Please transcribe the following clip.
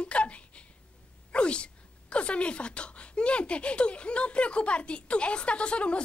Un cane. Luis, cosa mi hai fatto? Niente, tu non preoccuparti, è stato solo uno